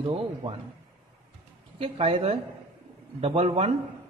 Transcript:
1. ठीक आहे. काय येतोय? 11.